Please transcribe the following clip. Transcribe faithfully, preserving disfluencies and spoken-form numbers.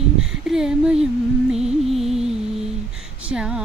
രമയും നീ.